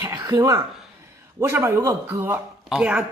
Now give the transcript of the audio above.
太狠了！我上面有个哥，给俺。